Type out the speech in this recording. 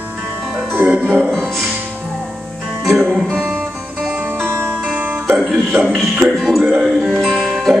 And, you know, I'm just grateful that I